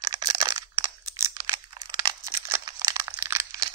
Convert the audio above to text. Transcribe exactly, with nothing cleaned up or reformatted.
(no speech)